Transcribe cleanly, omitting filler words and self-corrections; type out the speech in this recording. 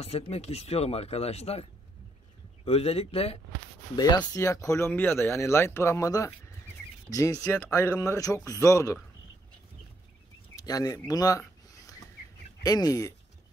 Bahsetmek istiyorum arkadaşlar. Özellikle beyaz siyah Kolombiya'da, yani Light Brahma'da cinsiyet ayrımları çok zordur. Yani buna en iyi